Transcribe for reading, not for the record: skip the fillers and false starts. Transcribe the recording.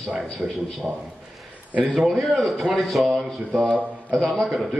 Science fiction song. And he said, well, here are the 20 songs we thought. I thought, I'm not going to do